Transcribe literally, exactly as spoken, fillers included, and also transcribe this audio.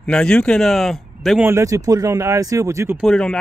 Now you can, uh, they won't let you put it on the ice here, but you can put it on the